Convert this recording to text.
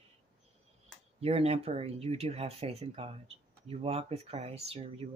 You're an emperor and you do have faith in God. You walk with Christ, or you